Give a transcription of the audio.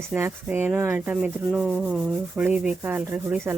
Snacks ಏನೋ item ಇದ್ರೂ ಹುಳಿ ಬೇಕಲ್ರಿ, ಹುಳಿ.